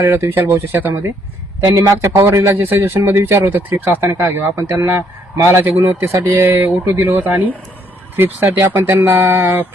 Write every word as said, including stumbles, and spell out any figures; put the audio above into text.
आलेलो होतो विशाल भाऊच्या शेतामध्ये. त्यांनी मागच्या फवारणीला जे सजेशनमध्ये विचारलं होतं थ्रिप्स असताना काय घेऊ, आपण त्यांना मालाच्या गुणवत्तेसाठी ओटो दिलं होतं आणि थ्रिप्ससाठी आपण त्यांना.